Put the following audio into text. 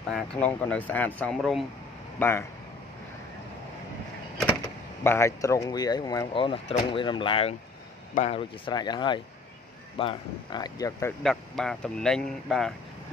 តាក្នុងក៏នៅស្អាតសមរម្យបាទបាទហើយត្រង់វាអីបងប្អូនណាត្រង់វាដំឡើងបាទរួចជាស្រេចហើយបាទអាចយកទៅដឹកបាទតំណែងបាទ។